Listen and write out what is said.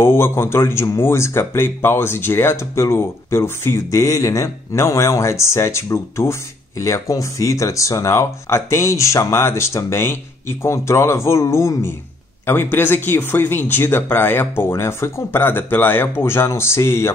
Boa, controle de música, play pause direto pelo fio dele, né? Não é um headset Bluetooth, ele é com fio tradicional, atende chamadas também e controla volume. É uma empresa que foi vendida para a Apple, né? Foi comprada pela Apple já não sei há